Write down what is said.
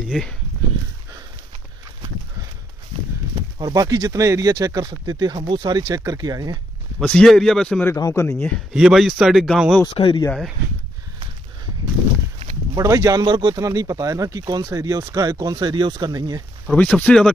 ये। और बाकी जितने एरिया चेक कर सकते थे हम वो सारे चेक करके आए हैं। बस ये एरिया वैसे मेरे गांव का नहीं है, ये भाई इस साइड एक गांव है उसका एरिया है। बट भाई जानवर को इतना नहीं पता है ना कि कौन सा एरिया उसका है कौन सा एरिया उसका नहीं है। और भाई सबसे ज़्यादा।